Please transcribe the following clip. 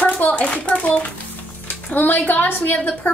Purple, I see purple. Oh my gosh, we have the purple.